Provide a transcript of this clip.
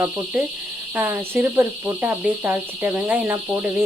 போட்டு சிறுபருப்பு போட்டு அப்படியே தாளிச்சிட்டேன். வெங்காயம்லாம் போடவே.